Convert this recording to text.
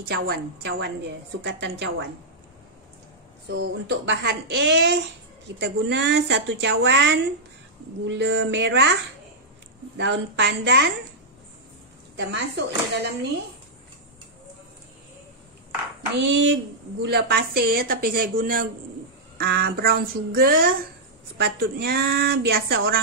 Cawan dia, sukatan cawan. So untuk bahan A, kita guna satu cawan gula merah, daun pandan. Kita masuk je dalam ni. Ni gula pasir ya, tapi saya guna brown sugar. Sepatutnya biasa orang